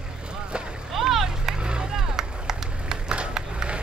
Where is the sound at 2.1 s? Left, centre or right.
Centre.